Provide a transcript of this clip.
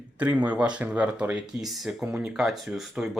Підтримує ваш інвертор якісь комунікацію з той.